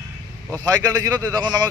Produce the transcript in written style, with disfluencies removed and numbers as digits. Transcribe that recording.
তো সাইকেলটা ছিল, তো তখন আমার।